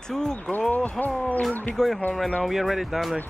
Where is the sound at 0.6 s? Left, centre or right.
Left.